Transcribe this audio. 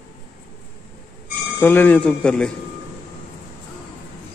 कर ले, नहीं तो कर ले।